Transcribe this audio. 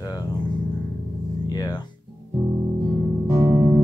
So, yeah.